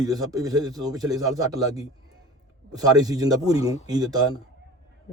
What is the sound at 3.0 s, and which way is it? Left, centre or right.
A man's voice, centre.